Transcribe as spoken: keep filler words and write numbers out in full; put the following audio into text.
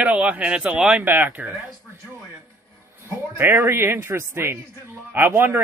And it's a linebacker. Very interesting. I wonder.